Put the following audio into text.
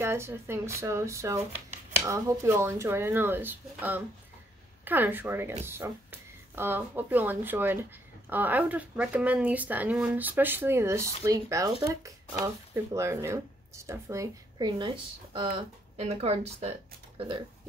Guys, I think so. So, hope you all enjoyed. I know it's kind of short, I guess. So, hope you all enjoyed. I would recommend these to anyone, especially the Slieg Battle Deck. For people that are new, it's definitely pretty nice. And the cards that are there.